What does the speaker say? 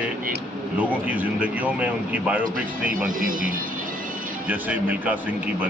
लोगों की ज़िंदगियों में उनकी बायोपिक्स नहीं बनती थी, जैसे मिल्खा सिंह की बनी।